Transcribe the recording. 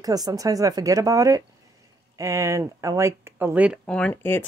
Because sometimes I forget about it and I like a lid on it.